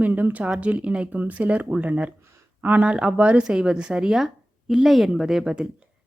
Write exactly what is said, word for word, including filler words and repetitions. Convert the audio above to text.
மீண்டும் சார்ஜில் இணைக்கும் சிலர் உள்ளனர். ஆனால் அவ்வாறு செய்வது சரியா? இல்லை என்பதே பதில்.